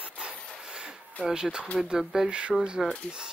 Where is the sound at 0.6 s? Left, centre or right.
Centre.